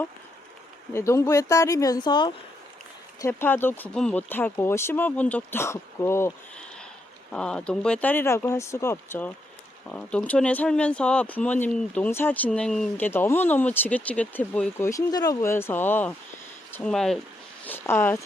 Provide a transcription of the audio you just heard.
네, 농부의 딸이면서 대파도 구분 못하고 심어본 적도 없고 농부의 딸이라고 할 수가 없죠. 농촌에 살면서 부모님 농사 짓는 게 너무너무 지긋지긋해 보이고 힘들어 보여서 정말.